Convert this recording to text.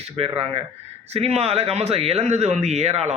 போயிடுறாங்க. சினிமாவில் கமல் சார் இழந்தது வந்து ஏராளம்.